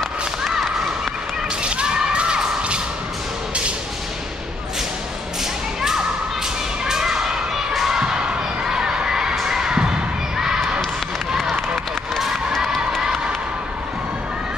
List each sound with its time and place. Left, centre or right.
0.4 s whip: centre
1.6 s a sound: right
5.8 s thump: centre
6.9 s a sound: centre
7.7 s thump: centre
8.0 s a sound: centre
9.8 s basketball bounce: right
10.3 s basketball bounce: centre
13.0 s cheering: centre